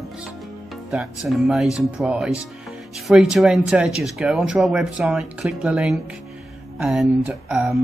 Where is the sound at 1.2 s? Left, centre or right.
Centre.